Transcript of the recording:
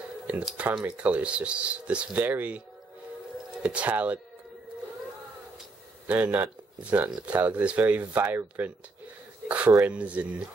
And the primary color is just this very metallic, no, not, it's not metallic, this very vibrant crimson.